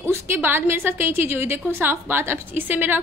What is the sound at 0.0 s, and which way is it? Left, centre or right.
A woman's voice, right.